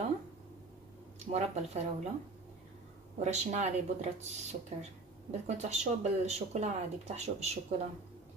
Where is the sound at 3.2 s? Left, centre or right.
Right.